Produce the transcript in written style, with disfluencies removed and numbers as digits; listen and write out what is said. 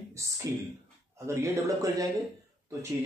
Skill. अगर ये develop कर जाएंगे तो चीज़ें।